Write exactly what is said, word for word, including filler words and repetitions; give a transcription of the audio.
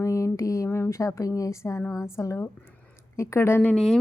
ఏంటి, ఏమేమి షాపింగ్ చేశాను, అసలు ఇక్కడ నేను ఏం.